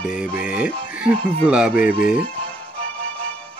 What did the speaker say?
Baby. Flabébé.